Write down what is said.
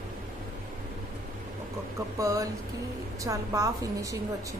ఒక్కొక్క పర్ల్కి చాలా బాగా ఫినిషింగ్ వచ్చింది.